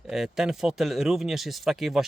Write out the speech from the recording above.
Ten fotel również jest w takiej właśnie